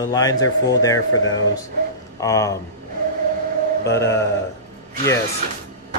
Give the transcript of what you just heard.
The lines are full there for those. Yes.